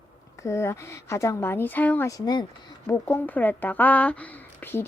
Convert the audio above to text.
가장 많이 사용하시는 목공풀에다가.